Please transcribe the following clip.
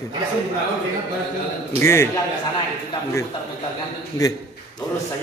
Langsung berarti Nggih. Jalan ke sana gitu, nggak perlu mutar-mutar kan. Nggih. Lurus saja.